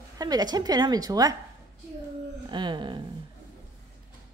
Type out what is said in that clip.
할머니가 챔피언 하면 좋아? 응.